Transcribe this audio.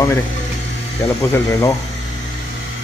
Mire, ya le puse el reloj.